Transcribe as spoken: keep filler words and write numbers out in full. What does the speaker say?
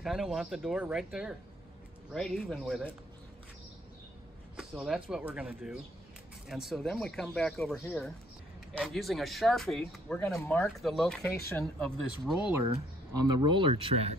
Kind of want the door right there, right even with it. So that's what we're gonna do. And so then we come back over here, and using a Sharpie, we're gonna mark the location of this roller on the roller track.